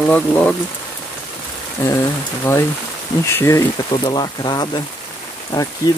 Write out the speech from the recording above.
Logo, logo vai encher aí, tá toda lacrada. Aqui.